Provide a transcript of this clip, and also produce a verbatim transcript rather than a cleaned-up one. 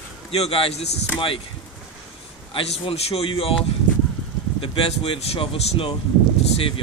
Yo guys, this is Mike. I just want to show you all the best way to shovel snow to save your